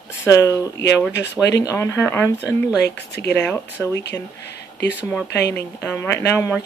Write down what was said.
So yeah, we're just waiting on her arms and legs to get out so we can do some more painting. Right now I'm working.